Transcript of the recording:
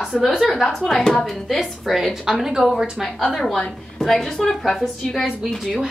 So that's what I have in this fridge. I'm gonna go over to my other one, and I just want to preface to you guys, we do